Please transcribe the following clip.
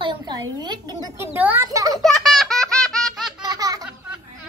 Hayam Said gendut-gendut.